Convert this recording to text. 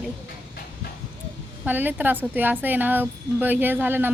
मला लई त्रास होतोय असं आहे ना. हे झालं ना.